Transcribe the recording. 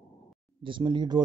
जिसमें lead role.